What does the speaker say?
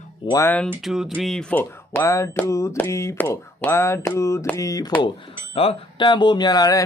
1 2 3 4 1 2 3 4 1 2 3 4နော်တန်ဖိုးမြန်လာတဲ့။